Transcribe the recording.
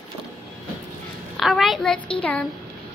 All right, let's eat them.